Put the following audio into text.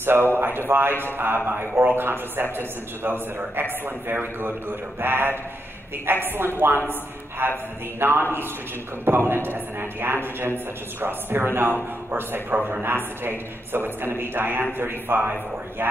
So I divide my oral contraceptives into those that are excellent, very good, good, or bad. The excellent ones have the non-estrogen component as an antiandrogen, such as drospirenone or cyproterone acetate. So it's going to be Diane 35 or